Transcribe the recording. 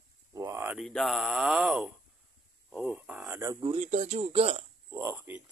Wadidaw. Oh, ada gurita juga. Wah, kita.